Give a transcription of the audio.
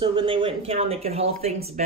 So when they went in town, they could haul things back.